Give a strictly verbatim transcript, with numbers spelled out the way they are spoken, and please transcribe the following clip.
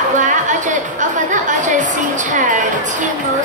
畫，我最我覺得我最擅長跳舞。